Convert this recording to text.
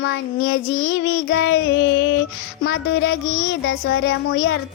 വന്യജീവികൾ മധുരഗീത സ്വരമുയർത്തും.